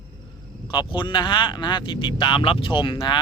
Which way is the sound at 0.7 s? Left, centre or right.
Left.